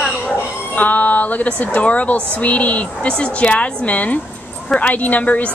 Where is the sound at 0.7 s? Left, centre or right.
Left.